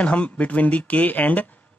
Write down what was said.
हम between the K and